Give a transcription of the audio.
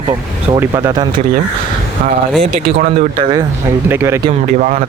So ஓடி பார்த்தா தான் தெரியும். நேற்றைக்கு கொண்டு வந்து விட்டது. இன்றைக்கு வரைக்கும் இப்படி வாகனத்தை.